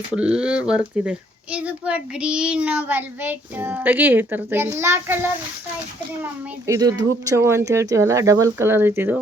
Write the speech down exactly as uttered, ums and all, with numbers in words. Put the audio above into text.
Full work ಇದೆ. ಇದು green, velvet. ತೆಗಿ, ಈ ಥರ ತೆಗಿ. ಎಲ್ಲಾ ಕಲರ್ ಐತ್ರಿ ಮಮ್ಮಿ. ಇದು ಧೂಪ್ ಚೌ ಅಂತ ಹೇಳ್ತೀವಲ್ಲ, ಡಬಲ್ ಕಲರ್ ಐತಿ ಇದು.